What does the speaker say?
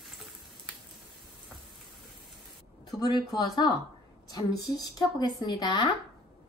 두부를 구워서 잠시 식혀보겠습니다.